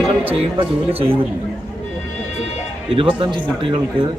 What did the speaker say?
നിങ്ങൾ ചെയ്യേണ്ട ജോലി ചെയ്തില്ല. 25 കുട്ടികൾക്ക്.